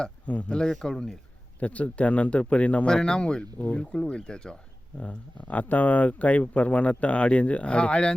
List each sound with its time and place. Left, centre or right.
0.3 s speech: left
0.6 s speech: centre
1.5 s speech: left
2.8 s speech: left
4.9 s speech: left